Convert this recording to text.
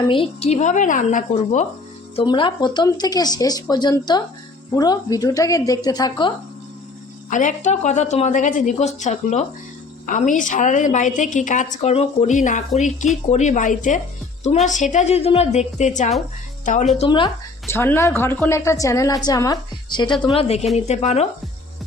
আমি কিভাবে রান্না করব তোমরা প্রথম থেকে শেষ পর্যন্ত পুরো ভিডিওটাকে দেখতে থাকো। আর একটা কথা তোমাদের কাছে রিকোয়েস্ট থাকলো, আমি সারাদিন বাড়িতে কী কাজকর্ম করি না করি, কি করি বাড়িতে, তোমরা সেটা যদি তোমরা দেখতে চাও তাহলে তোমরা ঝর্ণার ঘরকোণে একটা চ্যানেল আছে আমার, সেটা তোমরা দেখে নিতে পারো।